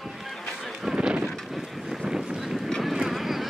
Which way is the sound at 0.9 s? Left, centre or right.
Centre.